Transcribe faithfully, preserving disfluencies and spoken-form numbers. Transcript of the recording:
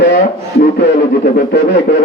নিতে হলে যেটা করতে হবে, একেবারে।